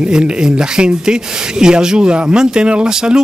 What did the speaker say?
En la gente y ayuda a mantener la salud.